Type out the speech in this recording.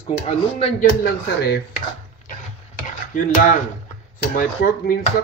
Kung anong nandyan lang sa ref, yun lang. So may pork mince.